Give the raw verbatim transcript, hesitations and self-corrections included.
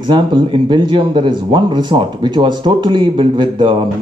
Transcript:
Example, in Belgium, there is one resort which was totally built with um,